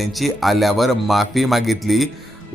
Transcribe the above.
त्यांची आल्यावर माफी मागितली.